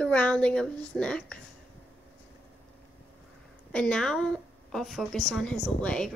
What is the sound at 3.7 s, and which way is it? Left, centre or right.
A woman's voice, centre.